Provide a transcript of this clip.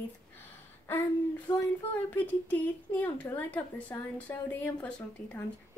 And fluorine for our pretty teeth, neon to light up the sign, sodium for salty times.